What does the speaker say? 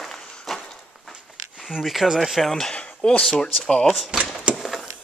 Because I found all sorts of